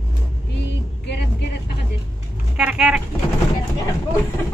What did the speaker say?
Digeret-geret tak aja. Kerek-kerek. Geret-geret.